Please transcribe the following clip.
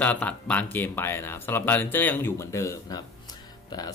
จะตัดบางเกมไปนะครับสำหรับลาเรนเจอร์ยังอยู่เหมือนเดิมนะครับ แต่